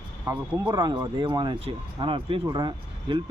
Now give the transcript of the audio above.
அவர் கும்பிட்றாங்க அவர் தெய்வமாக நினச்சி. ஆனால் எப்பயும் சொல்கிறேன், ஹெல்ப்.